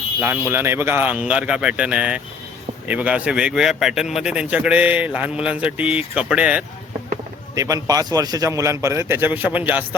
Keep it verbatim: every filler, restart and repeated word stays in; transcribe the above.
लहान मुलांना. हे बघा, हा अंगारका पॅटर्न आहे. हे बघा, असे वेगवेगळ्या पॅटर्नमध्ये त्यांच्याकडे लहान मुलांसाठी कपडे आहेत, ते पण पाच वर्षाच्या मुलांपर्यंत, त्याच्यापेक्षा पण जास्त.